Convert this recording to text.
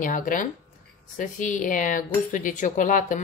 Neagră, să fie gustul de ciocolată.